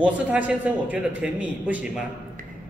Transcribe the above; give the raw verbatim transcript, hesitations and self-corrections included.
我是他先生，我觉得甜蜜不行吗？